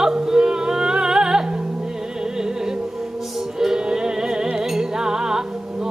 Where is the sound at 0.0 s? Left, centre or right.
Centre.